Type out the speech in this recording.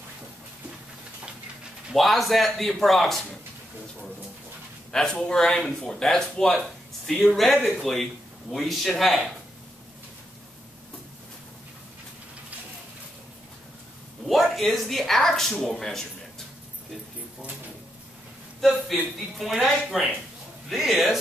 Why is that the approximate? That's what we're going for. That's what we're aiming for. That's what theoretically we should have. What is the actual measurement? 50.8. The 50.8 grams. This